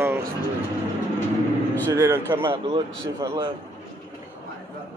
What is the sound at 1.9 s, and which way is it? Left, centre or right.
Speech, centre.